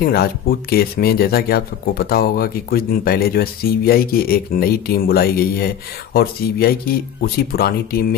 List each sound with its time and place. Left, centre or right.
0.0 s speech: left